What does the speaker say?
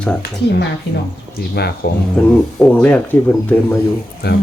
ที่มาพี่น้อง ที่มาของ เป็นองค์แรกที่เพิ่นเตือนมาอยู่ ครับ